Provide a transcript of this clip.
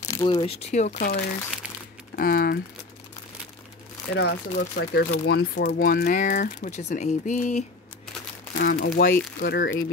Bluish teal colors. It also looks like there's a 141 there, which is an AB. A white glitter AB.